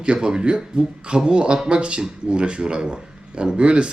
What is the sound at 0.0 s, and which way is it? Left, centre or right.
Speech, right.